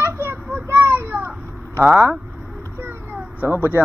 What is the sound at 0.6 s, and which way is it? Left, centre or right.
Children playing, right.